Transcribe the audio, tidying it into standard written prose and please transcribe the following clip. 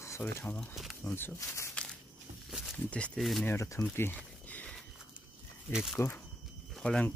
सबै ठाउँमा हुन्छ। त्यस्तै यो नेवार थुम्की एकको फलाङ।